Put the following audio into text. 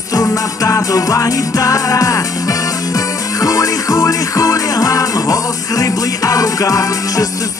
Струна татова гітара. Хулі, хулі, хуліган, голос хриплий, а в руках шести.